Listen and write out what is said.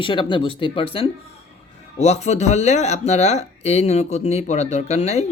বিষয়টা আপনি বুঝতেই পারছেন। ওয়াকফ ধরলে আপনারা এই নুনকতনি পড়ার দরকার নাই।